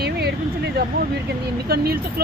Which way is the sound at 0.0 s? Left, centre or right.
Right.